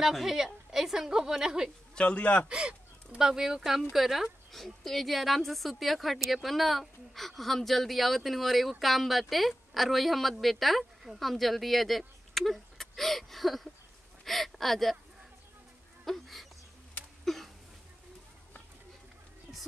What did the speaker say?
ना भैया, ऐसन कबो ना होई। चल दिया। बाबू एगो काम कर, तू ए जे आराम से सुतिया खटिया पर ना, हम जल्दी आवत नहीं और एगो काम बाटे, और रोई हम मत बेटा, हम जल्दी आ जाए। आजा।